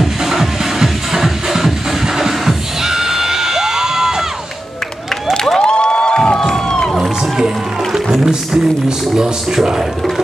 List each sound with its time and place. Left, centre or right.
0.0 s music: centre
5.6 s crowd: left
7.3 s music: centre
8.8 s a sound: centre